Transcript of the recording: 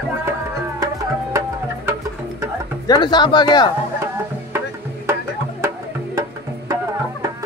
जानू सांप आ गया।